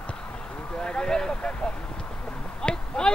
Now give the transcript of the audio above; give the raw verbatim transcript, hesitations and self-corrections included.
Gute Herr.